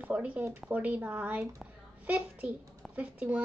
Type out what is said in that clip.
48, 49, 50, 51.